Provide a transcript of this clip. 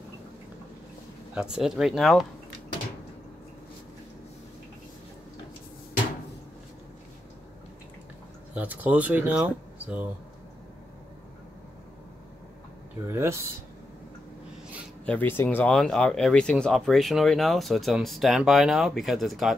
That's it right now. That's closed right now. So there it is. Everything's on, everything's operational right now. So it's on standby now because it's got